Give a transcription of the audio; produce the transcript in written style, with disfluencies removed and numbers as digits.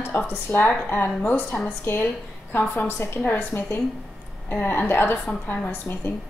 Of the slag and most hammerscale come from secondary smithing and the other from primary smithing.